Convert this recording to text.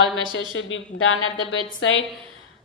All measures should be done at the bedside.